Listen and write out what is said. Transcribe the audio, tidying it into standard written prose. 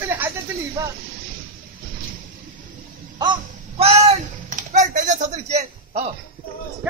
这里还在这里吗？好，快，快，大家朝这里接，好。